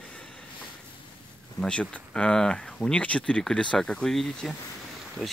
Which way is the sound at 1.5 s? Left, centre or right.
Centre.